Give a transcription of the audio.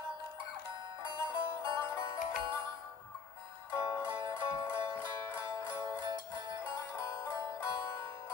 (no speech)